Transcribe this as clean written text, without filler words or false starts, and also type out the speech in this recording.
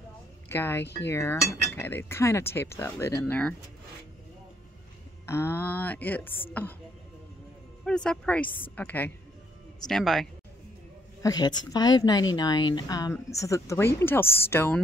guy here. Okay, they kind of taped that lid in there. It's, oh, what is that price? Okay, stand by. Okay, it's $5.99. So the way you can tell stone